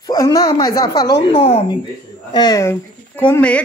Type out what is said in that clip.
Não, mas ela falou o nome. É, comer.